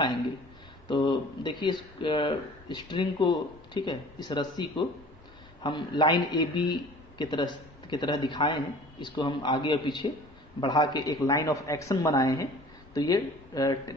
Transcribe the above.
दिखाएंगे। तो देखिए इस स्ट्रिंग को, ठीक है, इस रस्सी को हम लाइन AB के तरह दिखाए हैं। इसको हम आगे और पीछे बढ़ा के एक line of action बनाए हैं। तो ये।